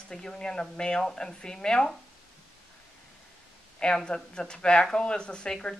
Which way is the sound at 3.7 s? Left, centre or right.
Centre.